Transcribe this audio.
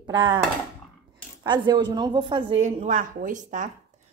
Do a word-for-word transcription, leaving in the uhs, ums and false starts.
Pra fazer hoje, eu não vou fazer no arroz, tá?